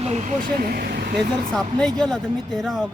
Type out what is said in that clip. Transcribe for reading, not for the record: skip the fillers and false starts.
उपोषण आहे, ते जर साफ नाही केलं तर मी 13 ऑगस्ट.